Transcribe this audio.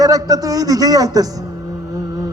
একটা তো এই দিকেই আইতেছে।